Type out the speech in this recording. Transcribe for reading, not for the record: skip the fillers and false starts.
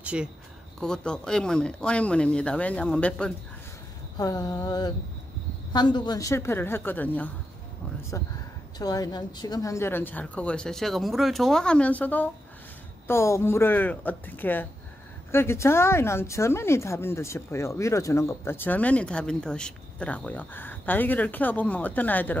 그것도 의문입니다. 왜냐하면 몇 번 한두 번 실패를 했거든요. 그래서 저 아이는 지금 현재는 잘 크고 있어요. 제가 물을 좋아하면서도 또 물을 어떻게 그렇게 저 아이는 저면이 답인 듯 싶어요. 위로 주는 것보다 저면이 답인 듯 싶더라고요. 다육이를 키워보면 어떤 아이들은